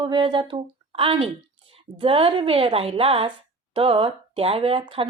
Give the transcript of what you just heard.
वेळ जातो आणि जर वेळ राहिलास तर त्या वेळात खाणं.